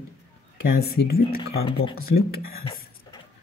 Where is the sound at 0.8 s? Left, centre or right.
Left.